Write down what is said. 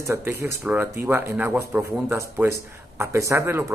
Estrategia explorativa en aguas profundas, pues, a pesar de lo